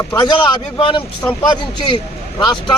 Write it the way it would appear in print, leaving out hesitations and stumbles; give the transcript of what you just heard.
ప్రజల అభిమానం సంపాదించి రాష్ట్ర.